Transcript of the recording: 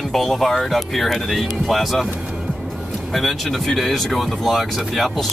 Boulevard up here headed to Eaton Plaza. I mentioned a few days ago in the vlogs that the Apple